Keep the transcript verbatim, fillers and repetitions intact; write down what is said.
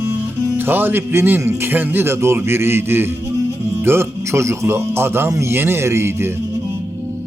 Taliplinin kendi de dul biriydi. Dört çocuklu adam yeni eriydi.